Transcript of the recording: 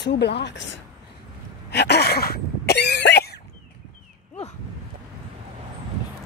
2 blocks.